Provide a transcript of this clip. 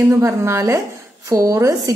എന്ന് പറഞ്ഞാല് 4.